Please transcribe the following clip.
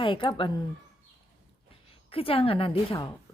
ายๆกับอัน คือจั่งอันนั้นเดะเฒ่า